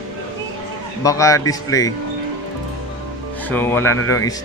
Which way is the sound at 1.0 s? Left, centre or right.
Centre.